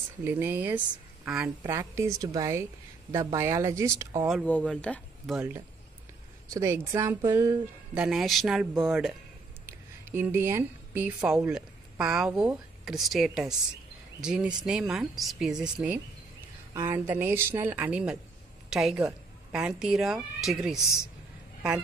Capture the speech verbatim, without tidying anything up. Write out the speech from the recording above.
Linnaeus and practiced by the biologists all over the world. So the example, the national bird, Indian peafowl, Pavo cristatus, genus name and species name, and the national animal, tiger, Panthera tigris.